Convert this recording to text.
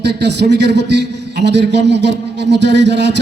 প্রত্যেকটা শ্রমিকের প্রতি আমাদের কর্মচারী যারা আছে।